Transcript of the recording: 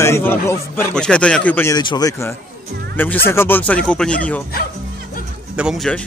Ty vole, bylo v Brně. Počkej, to je nějaký úplně jiný člověk, ne? Nemůžeš si nechat podepsat někoho úplně jinýho. Nebo můžeš?